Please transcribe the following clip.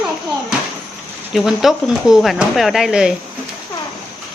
อยู่บนโต๊ะคุณครูค่ะ น้องไปเอาได้เลย ค่ะ